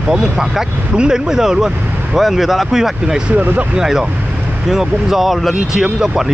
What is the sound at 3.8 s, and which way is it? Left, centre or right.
Speech, centre.